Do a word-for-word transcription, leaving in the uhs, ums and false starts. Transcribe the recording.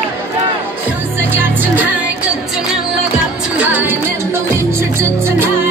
천사 같은 high 끝은 악마 같은 vibe. 매번 미칠 듯한 high.